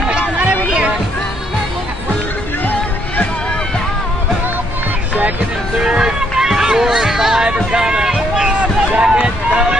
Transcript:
Come on over here. Second and third, 4 and 5 are coming. Second coming.